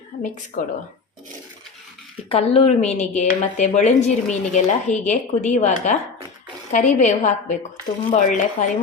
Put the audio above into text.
Mix ಕೊಡುವ. ಈ ಕಲ್ಲೂರು ಮೀನಿಗೆ ಮತ್ತು ಬೊಳಂಜಿರು ಮೀನಿಗೆಲ್ಲ ಹೀಗೆ ಕುದಿಯುವಾಗ ಕರಿಬೇವು ಹಾಕಬೇಕು, ತುಂಬ ಒಳ್ಳೆ ಪರಿಮಳ.